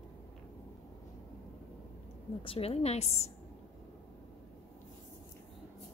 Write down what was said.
Looks really nice.